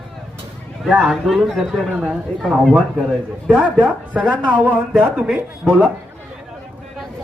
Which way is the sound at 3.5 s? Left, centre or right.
Centre.